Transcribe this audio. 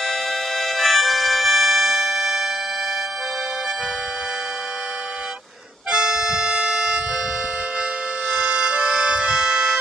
(no speech)